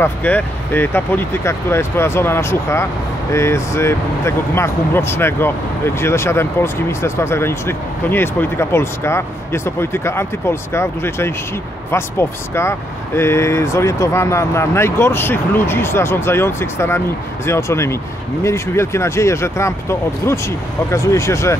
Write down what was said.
Poprawkę. Ta polityka, która jest prowadzona na szucha z tego gmachu mrocznego, gdzie zasiada polski minister spraw zagranicznych, to nie jest polityka polska, jest to polityka antypolska, w dużej części waspowska, zorientowana na najgorszych ludzi zarządzających Stanami Zjednoczonymi. Mieliśmy wielkie nadzieje, że Trump to odwróci. Okazuje się, że